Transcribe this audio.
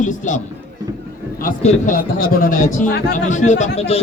ইসলাম। আজকের খেলা ধারা বর্ণনায় আছি আমি শুয়েব আহমেদ।